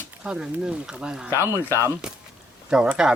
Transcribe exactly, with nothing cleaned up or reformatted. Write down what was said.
เท่านั้นหนึ่งกับว่าหลาย สามหมื่นสาม เจ้าราคา